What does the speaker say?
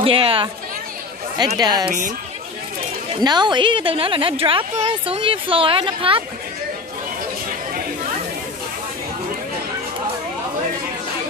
Yeah, it does. No, ý tôi nói là nó drop á, xuống dưới floor á, nó pop.